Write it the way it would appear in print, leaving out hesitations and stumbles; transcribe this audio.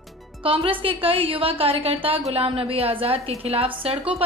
कांग्रेस के कई युवा कार्यकर्ता गुलाम नबी आजाद के खिलाफ सड़कों पर।